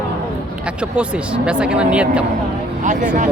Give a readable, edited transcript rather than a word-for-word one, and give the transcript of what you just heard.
125। বেচা কেনার নিয়ত কেমন?